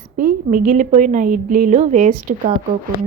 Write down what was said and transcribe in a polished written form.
మిగిలిపోయిన ఇడ్లీలు వేస్ట్ కాకోకుండా.